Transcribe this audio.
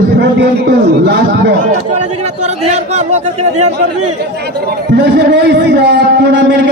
14-2 last ball. दर्शकों, इस tournament.